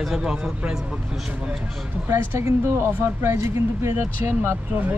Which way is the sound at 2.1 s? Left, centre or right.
Right.